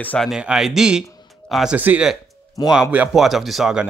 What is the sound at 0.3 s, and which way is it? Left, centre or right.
Speech, centre.